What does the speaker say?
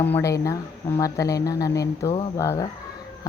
తమ్ముడైనా మా మరదలైనా నన్ను ఎంతో బాగా.